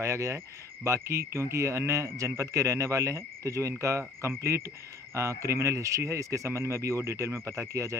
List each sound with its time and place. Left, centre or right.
0.0 s speech: right